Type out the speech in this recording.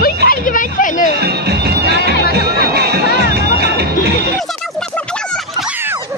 बैखालिनि मानसियानो।